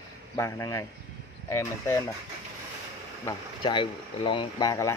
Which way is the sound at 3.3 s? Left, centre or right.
Centre.